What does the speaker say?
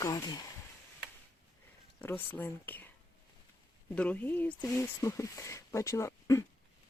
Цікаві рослинки. Дорогі, звісно. Бачила.